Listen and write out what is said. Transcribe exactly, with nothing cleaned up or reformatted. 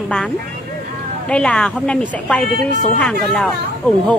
Bán. Đây là hôm nay mình sẽ quay với cái số hàng gọi là ủng hộ.